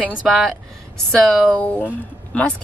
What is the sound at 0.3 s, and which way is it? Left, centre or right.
Speech, centre.